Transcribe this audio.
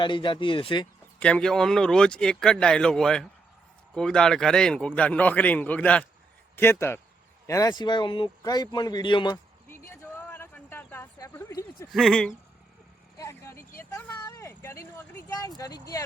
ગાડી જતી હશે, કેમ કે ઓમનો રોજ એક જ ડાયલોગ હોય, કોક દાડ ઘરે ને કોક દાડ નોકરી ને કોક દાડ ખેતર. એના સિવાય ઓમનું કંઈ પણ વિડીયોમાં. વિડીયો જોવા વાળા કંટાળતા હશે આપણો વિડીયો. ઘડી ખેતરમાં આવે, ઘડી નોકરી જાય, ઘડી ઘેર.